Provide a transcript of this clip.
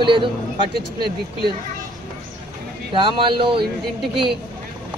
లేదు, పట్టించుకునే దిక్కు లేదు. గ్రామాల్లో ఇంటింటికి.